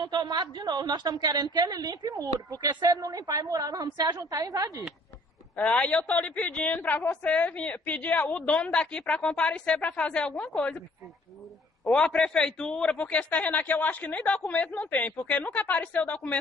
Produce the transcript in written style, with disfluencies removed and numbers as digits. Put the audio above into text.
Tomado de novo. Nós estamos querendo que ele limpe muro, porque se ele não limpar mural, nós vamos se ajuntar e invadir. Aí eu estou lhe pedindo para você vir, pedir o dono daqui para comparecer para fazer alguma coisa. Ou a prefeitura, porque esse terreno aqui eu acho que nem documento não tem, porque nunca apareceu documento.